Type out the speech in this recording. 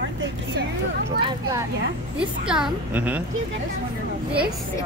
So I've got this gum. This.